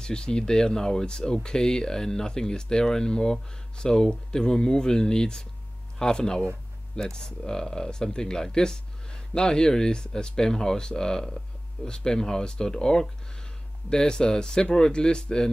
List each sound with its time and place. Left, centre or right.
0.0 s speech: centre